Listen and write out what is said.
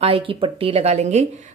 आई की पट्टी लगा लेंगे।